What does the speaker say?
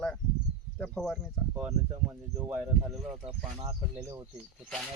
त्या फवारणीचा? फवारणीचा म्हणजे जो व्हायरस आलेला होता, पानं आखडलेले होते, ते पानं.